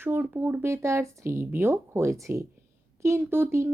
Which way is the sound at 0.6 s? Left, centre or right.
Right.